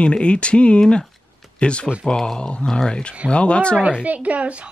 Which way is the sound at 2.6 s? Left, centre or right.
Centre.